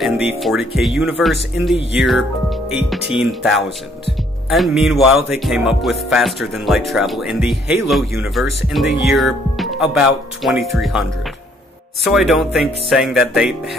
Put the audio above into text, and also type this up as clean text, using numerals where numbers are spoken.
In the 40k universe in the year 18,000. And meanwhile, they came up with faster than light travel in the Halo universe in the year about 2300. So I don't think saying that they